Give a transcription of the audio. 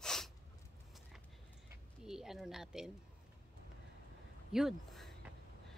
I-ano natin. Yun.